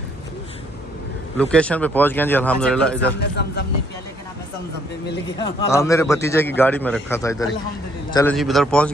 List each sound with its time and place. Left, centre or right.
1.4 s speech: centre
3.2 s speech: left
5.4 s a man's voice: centre